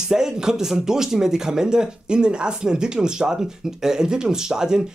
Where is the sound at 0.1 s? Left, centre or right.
Centre.